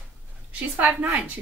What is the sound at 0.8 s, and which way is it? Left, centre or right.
Speech, centre.